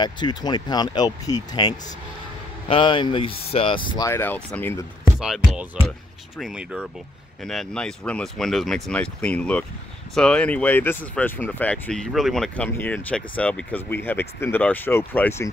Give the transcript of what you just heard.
Two 20-pound LP tanks. And these slide outs, I mean, the sidewalls are extremely durable, and that nice rimless windows makes a nice clean look. So anyway, this is fresh from the factory. You really want to come here and check us out because we have extended our show pricing.